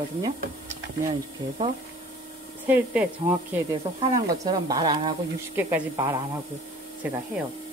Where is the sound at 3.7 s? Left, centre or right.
Centre.